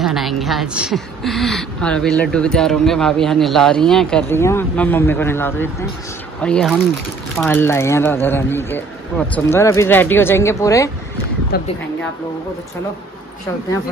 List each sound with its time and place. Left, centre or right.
0.0 s a woman's voice: centre
11.5 s speech: left